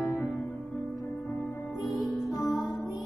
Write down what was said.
We clawed, we